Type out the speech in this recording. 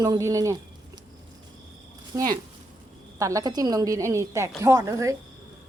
ลงดินเลยเนี่ย เนี่ย ตัดแล้วก็จิ้มลงดินไอ้นี่แตกยอดแล้วเฮ้ย